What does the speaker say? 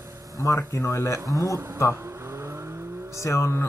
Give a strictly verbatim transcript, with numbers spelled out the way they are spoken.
Markkinoille, mutta se on.